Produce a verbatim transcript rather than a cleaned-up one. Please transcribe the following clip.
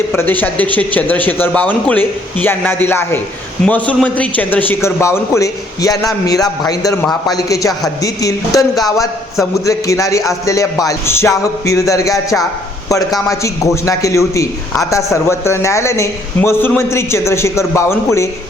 प्रदेशाध्यक्ष चंद्रशेखर बावनकुळे यांना दिला आहे. महसूल मंत्री चंद्रशेखर बावनकुळे यांना मीरा भाईंदर महापालिकेच्या हद्दीतील नूतन गावात समुद्र किनारी असलेल्या बाल शाह पीर दर्ग्याच्या पडकामाची घोषणा केली होती. आता सर्वोच्च न्यायालयाने महसूल मंत्री चंद्रशेखर बावनकुळे.